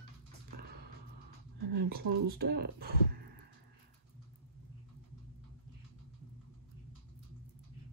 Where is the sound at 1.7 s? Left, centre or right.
Right.